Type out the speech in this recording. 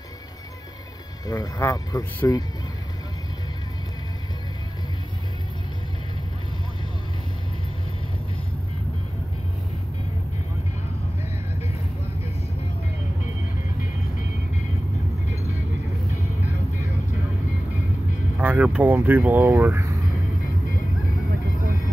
They're in hot pursuit. Out here pulling people over.